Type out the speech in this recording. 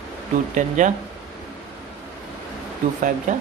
2 10 जा 2 5 जा।